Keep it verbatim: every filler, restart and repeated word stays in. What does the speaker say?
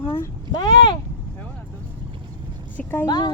Ha? Be! Si Kylo.